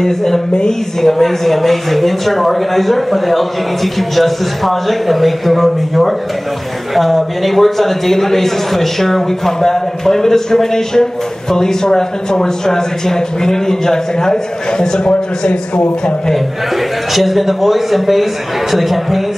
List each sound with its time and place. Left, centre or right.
0.0 s a man's voice: centre
15.0 s speech: left
17.1 s speech: centre